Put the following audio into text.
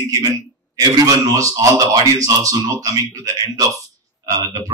Even everyone knows, all the audience also know, coming to the end of the